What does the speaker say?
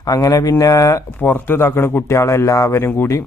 അങ്ങനെ പിന്നെ പുറത്ത് ഇതാക്കണ കുട്ടികളെല്ലാവരും കൂടി.